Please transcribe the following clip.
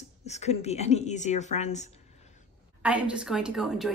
This couldn't be any easier, friends. I am just going to go enjoy.